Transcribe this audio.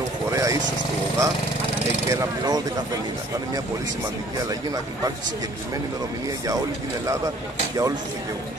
Φορέα, ίσως του ΟΓΑ, και να πληρώνονται κάθε μήνα. Θα είναι μια πολύ σημαντική αλλαγή να υπάρχει συγκεκριμένη ημερομηνία για όλη την Ελλάδα, για όλους τους δικαιούχους.